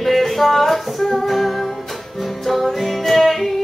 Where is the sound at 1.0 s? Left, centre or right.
Centre.